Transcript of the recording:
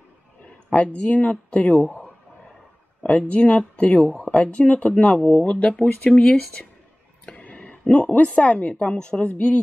1 от 3. 1 от 3. 1 от 1. Вот, допустим, есть. Ну, вы сами там уж разберитесь.